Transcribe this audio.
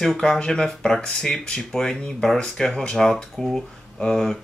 Si ukážeme v praxi připojení braillovského řádku.